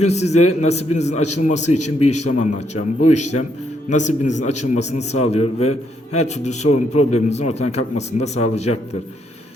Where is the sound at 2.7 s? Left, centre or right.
Left.